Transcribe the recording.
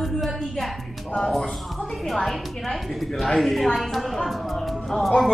2, 3. Mitos. Kok TV lain kirain? Di TV lain. TV lain satu kantor. Oh.